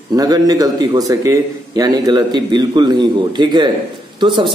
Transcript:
नगण्य गलती हो सके, यानी गलती बिल्कुल नहीं हो। ठीक है, तो सबसे